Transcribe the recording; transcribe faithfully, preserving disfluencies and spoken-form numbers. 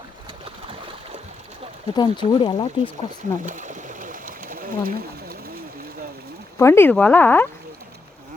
ఇతను చూడు ఎలా తీసుకొస్తున్నాడు వల. పండు, ఇది వల.